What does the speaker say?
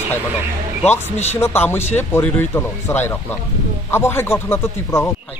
Saimano box machine o tamui se porirwi tono chwrai rokno. Abo hai gothona to Tripura o phai.